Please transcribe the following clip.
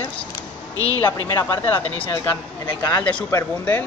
Y la primera parte la tenéis en el canal de Super Bundle.